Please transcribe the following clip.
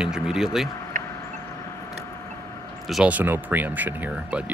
Change immediately. There's also no preemption here, but you